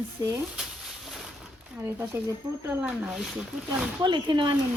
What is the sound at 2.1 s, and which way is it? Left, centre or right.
Speech, centre.